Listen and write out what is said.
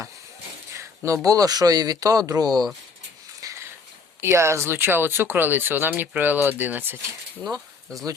Ну, було, що і від того другого. Я злучав оцю кролицю, вона мені привела 11. Ну, злучав.